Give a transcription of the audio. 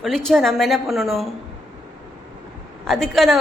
ஒழிச்சா நம்ம என்ன பண்ணணும்? அதுக்கான.